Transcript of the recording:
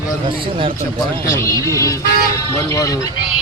చెప్పాలంటే మరి వారు.